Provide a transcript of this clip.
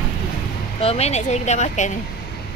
Oh, main nak cari kedai makan ni.